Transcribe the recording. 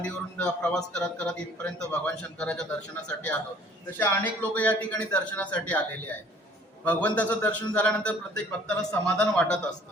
वरून प्रवास करत करत इथपर्यंत भगवान शंकराच्या दर्शनासाठी आलो. तसे अनेक लोक या ठिकाणी दर्शनासाठी आलेले आहेत. भगवंताचं दर्शन झाल्यानंतर प्रत्येक भक्ताला समाधान वाटत असतं.